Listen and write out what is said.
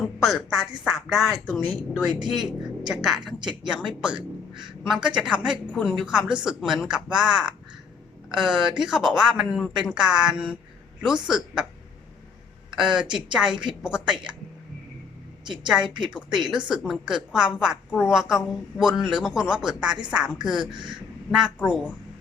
เปิดตาที่สามได้ตรงนี้โดยที่จักระทั้งเจ็ดยังไม่เปิด มันก็จะทำให้คุณมีความรู้สึกเหมือนกับว่า ที่เขาบอกว่ามันเป็นการรู้สึกแบบ จิตใจผิดปกติอะ จิตใจผิดปกติรู้สึกเหมือนเกิดความหวาดกลัวกังวล หรือบางคนว่าเปิดตาที่สามคือ น่ากลัว